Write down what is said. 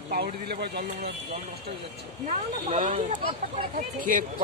পাউরুটি দিলে পরে জল নষ্ট হয়ে যাচ্ছে। না না, খেয়ে।